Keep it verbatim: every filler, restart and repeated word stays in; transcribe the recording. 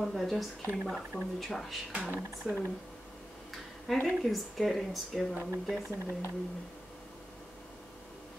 One that just came out from the trash can. So I think it's getting together. We're getting there really.